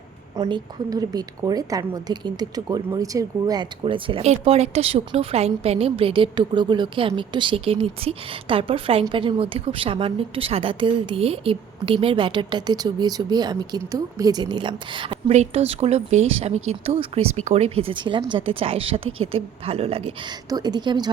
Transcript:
অনেকক্ষণ ধরে বিট করে তার মধ্যে কিন্তু একটু গোলমরিচের গুঁড়ো অ্যাড করেছিলাম। এরপর একটা শুকনো ফ্রাইং প্যানে ব্রেডের টুকরোগুলোকে আমি একটু সেঁকে নিচ্ছি। তারপর ফ্রাইং প্যানের মধ্যে খুব সামান্য একটু সাদা তেল দিয়ে এই ডিমের ব্যাটারটাতে চুবিয়ে চুবিয়ে আমি কিন্তু ভেজে নিলাম। ব্রেড টোস্টগুলো বেশ আমি কিন্তু ক্রিস্পি করে ভেজেছিলাম যাতে চায়ের সাথে খেতে ভালো লাগে। তো এদিকে আমি